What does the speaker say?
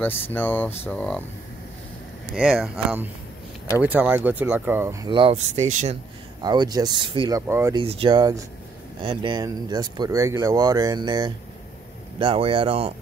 Of snow. So yeah, every time I go to like a love station, I would just fill up all these jugs and then just put regular water in there. That way I don't.